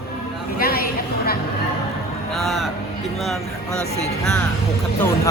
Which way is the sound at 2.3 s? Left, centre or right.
Centre.